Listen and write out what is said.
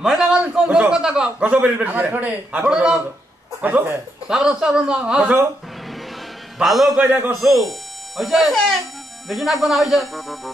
মহিলা মানুষ কম কম কথা কও। গসো বেরি বেরি। আমার ঠোঁটে। হাত গসো, গসো। তারপর চলো না, হ্যাঁ। গসো। ভালো কইরা গসো। হইছে? বেশি নাকবো না, হইছে।